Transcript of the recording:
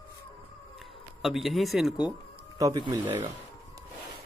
अब यहीं से इनको टॉपिक मिल जाएगा।